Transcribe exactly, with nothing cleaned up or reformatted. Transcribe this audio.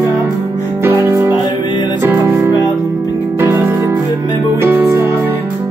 Problem. Finding somebody real is your fucking problem. Bring your girls to the crib, maybe we can solve it.